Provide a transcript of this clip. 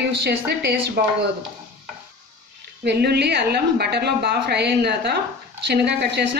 Use చేస్తే taste బాగోదు. వెల్లుల్లి అల్లం బటర్లో బాగా ఫ్రై అయిన తర్వాత చిన్నగా కట్ చేసిన